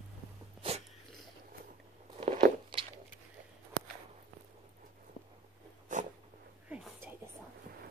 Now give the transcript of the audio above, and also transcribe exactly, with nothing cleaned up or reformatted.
Right, let's take this off.